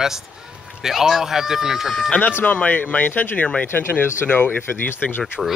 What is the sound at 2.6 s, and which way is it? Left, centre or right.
Speech, left.